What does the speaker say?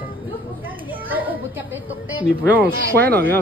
你不要摔了，等下。